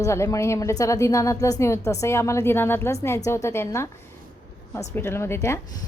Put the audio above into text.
झालं. म्हणे हे म्हणजे चला दीनानाथलाच नेऊ. तसंही आम्हाला दीनानाथलाच न्यायचं होतं त्यांना हॉस्पिटलमध्ये त्या.